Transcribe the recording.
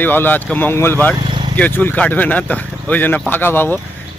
ভালো, আজকে মঙ্গলবার, কেউ চুল কাটবে না, তো ওই জন্য ফাঁকা পাবো।